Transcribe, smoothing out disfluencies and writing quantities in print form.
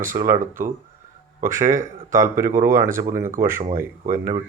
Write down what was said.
മനസ്സുകൾ അടുത്തു. പക്ഷേ താല്പര്യക്കുറവ് കാണിച്ചപ്പോൾ നിങ്ങൾക്ക് വിഷമമായി. എന്നെ വിട്ട്.